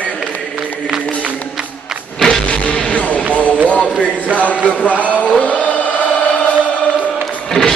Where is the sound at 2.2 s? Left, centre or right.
Centre.